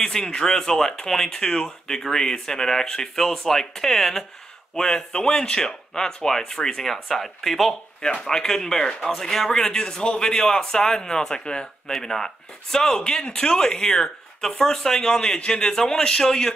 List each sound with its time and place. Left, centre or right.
0.0 s speech: centre
8.3 s speech: centre
11.9 s speech: centre